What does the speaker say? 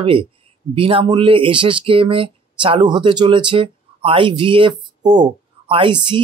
বিনামূল্যে এসএসকেএমে চালু হতে চলেছে আইভিএফ ও আইসিএসআই।